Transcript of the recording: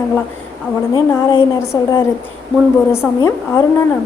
உடனே நாராயணர் சொல்கிறாரு, முன்பு ஒரு சமயம் அருணன்.